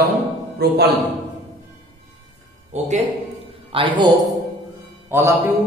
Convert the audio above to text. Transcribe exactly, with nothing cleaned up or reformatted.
Down properly. Okay, I hope all of you.